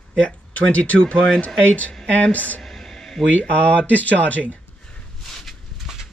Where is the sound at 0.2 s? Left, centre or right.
Left.